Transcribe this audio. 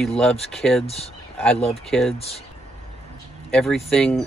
Loves kids. I love kids. Everything